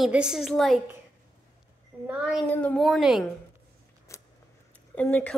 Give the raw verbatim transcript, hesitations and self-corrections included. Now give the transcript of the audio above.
This is like nine in the morning. And they're coming.